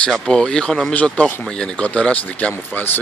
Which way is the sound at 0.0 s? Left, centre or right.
Centre.